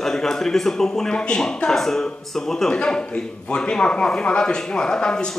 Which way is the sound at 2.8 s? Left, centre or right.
Centre.